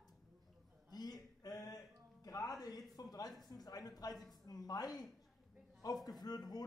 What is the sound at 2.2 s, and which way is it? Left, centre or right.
Music, left.